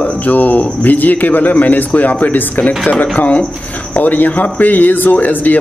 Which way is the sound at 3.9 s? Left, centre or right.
Left.